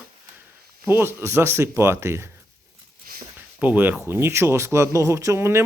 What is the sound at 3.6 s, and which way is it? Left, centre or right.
Speech, right.